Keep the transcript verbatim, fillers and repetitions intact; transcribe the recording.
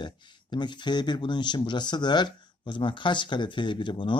Demek ki F bir bunun için burasıdır. O zaman kaç kare F biri bunun?